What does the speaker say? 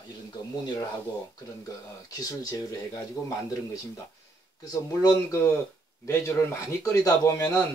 이런 그 문의를 하고 그런 그 기술 제휴를 해가지고 만드는 것입니다. 그래서 물론 그 메주를 많이 끓이다 보면은.